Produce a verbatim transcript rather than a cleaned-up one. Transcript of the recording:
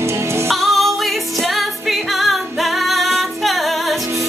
Always just beyond my touch.